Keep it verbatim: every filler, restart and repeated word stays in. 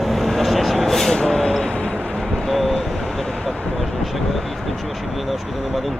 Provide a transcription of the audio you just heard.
Na szczęście nie doszło do, do, do wypadku poważniejszego i skończyło się jedynie na uszkodzonym ładunku.